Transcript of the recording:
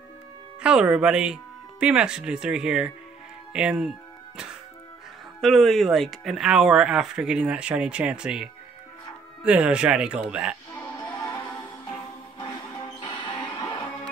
Hello everybody, BMAX53 here, and literally like an hour after getting that shiny Chansey, there's a shiny Golbat.